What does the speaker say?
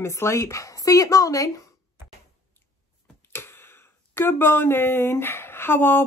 Sleep. See you at morning. Good morning. How are